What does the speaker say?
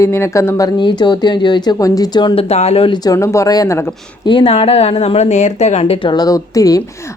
നിനക്കെന്നും പറഞ്ഞ് ഈ ചോദ്യം ചോദിച്ച് കൊഞ്ചിച്ചുകൊണ്ടും താലോലിച്ചുകൊണ്ടും പുറകെ നടക്കും. ഈ നാടകമാണ് നമ്മൾ നേരത്തെ കണ്ടിട്ടുള്ളത് ഒത്തിരിയും.